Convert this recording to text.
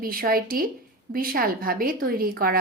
বিষয়টি বিশালভাবে তৈরি করা।